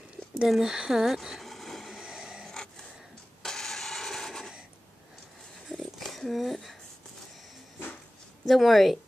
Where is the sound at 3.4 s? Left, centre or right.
Centre.